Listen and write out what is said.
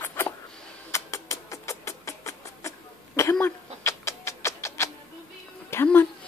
Come on. Come on.